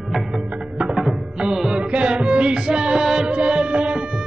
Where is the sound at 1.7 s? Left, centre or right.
Right.